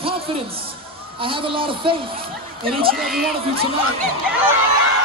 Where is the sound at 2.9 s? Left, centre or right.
Centre.